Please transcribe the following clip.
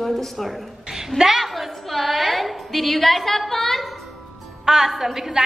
The story. That was fun! Did you guys have fun? Awesome, because I